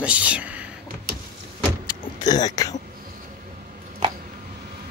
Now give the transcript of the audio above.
Так.